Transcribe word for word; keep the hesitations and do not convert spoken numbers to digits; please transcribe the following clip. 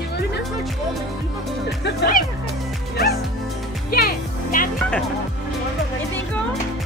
के?